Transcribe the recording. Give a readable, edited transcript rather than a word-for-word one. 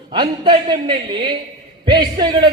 ಅಂತ ಟೈಮ್ನಲ್ಲಿ ಪೇಶ್ವೆಗಳ.